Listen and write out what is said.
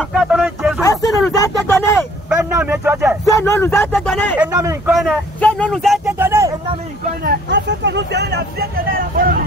Ainsi nous a été donné. Ce nom nous a été donné. Ce nom nous a été donné. Afin que nous ayons la vie éternelle.